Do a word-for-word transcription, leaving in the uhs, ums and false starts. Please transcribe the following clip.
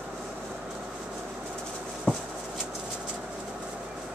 (no speech)